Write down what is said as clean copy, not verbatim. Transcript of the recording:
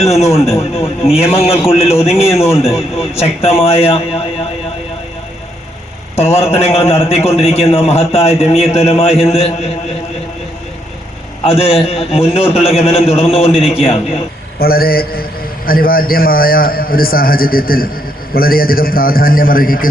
നിന്നുകൊണ്ട്, നിയമങ്ങൾക്കുള്ളിൽ ഒതുങ്ങി നിന്നുകൊണ്ട് ശക്തമായ പ്രവർത്തനങ്ങൾ നടത്തിക്കൊണ്ടിരിക്കുന്ന മഹത്തായ ജംഇയ്യത്തുൽ ഉലമാ ഹിന്ദ് അത് മുന്നോട്ടുള്ള ഗമനം തുടർന്നുകൊണ്ടിരിക്കുകയാണ്. വളരെ അനിവാര്യമായ ഒരു സാഹചര്യത്തിൽ വളരെയധികം പ്രാധാന്യമർഹിക്കുന്ന.